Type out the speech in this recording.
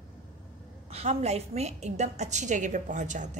हम लाइफ में एकदम अच्छी जगह पे पहुंच जाते हैं।